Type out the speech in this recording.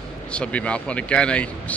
Sunbimeof, and again a